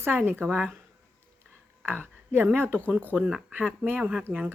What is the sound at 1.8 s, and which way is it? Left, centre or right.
A woman's voice, right.